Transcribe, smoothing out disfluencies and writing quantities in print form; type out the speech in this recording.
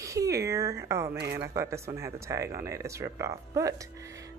Here, oh man, I thought this one had the tag on it. It's ripped off, but